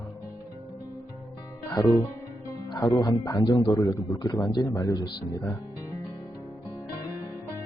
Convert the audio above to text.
하루 한 반 정도를 이렇게 물기를 완전히 말려줬습니다.